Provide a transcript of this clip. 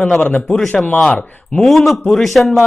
എന്നാ പറയുന്നത്. പുരുഷന്മാർ, 3 പുരുഷന്മാർ.